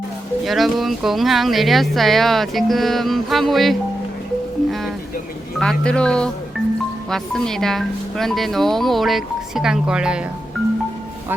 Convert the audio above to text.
여러분, 공항 내렸어요. 지금 화물 받으러 왔습니다. 그런데 너무 오래 시간 걸려요.